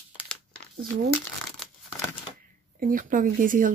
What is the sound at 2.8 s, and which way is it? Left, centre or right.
Speech, right.